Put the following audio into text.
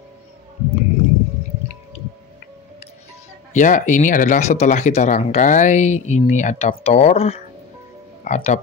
Ya, ini adalah setelah kita rangkai, ini adaptor.